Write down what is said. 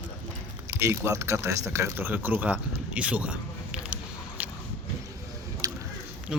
I gładka, ta jest taka trochę krucha i sucha. No.